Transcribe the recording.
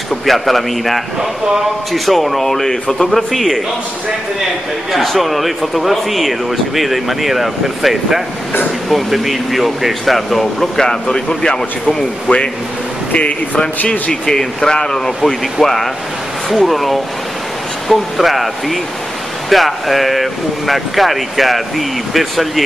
Scoppiata la mina. Ci sono le fotografie. Non si sente niente. Ci sono le fotografie dove si vede in maniera perfetta il ponte Milvio che è stato bloccato. Ricordiamoci comunque che i francesi che entrarono poi di qua furono scontrati da una carica di bersaglieri.